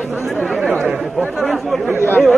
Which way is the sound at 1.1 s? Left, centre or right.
Centre.